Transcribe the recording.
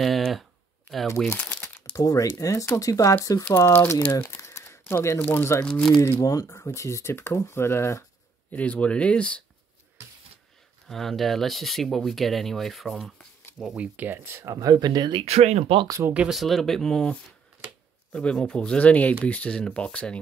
With the pull rate. And it's not too bad so far, but you know, not getting the ones that I really want, which is typical, but it is what it is. And let's just see what we get anyway from what we get. I'm hoping the Elite Trainer box will give us a little bit more pulls. There's only 8 boosters in the box anyway.